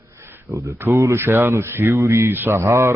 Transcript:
او د ټولو شیانو سیوري سهار.